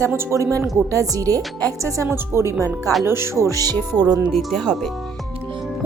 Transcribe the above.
চামচ পরিমাণ গোটা জিরে, 1 চা চামচ পরিমাণ কালো সর্ষে ফোড়ন দিতে হবে।